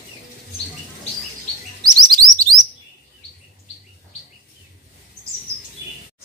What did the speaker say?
(no speech)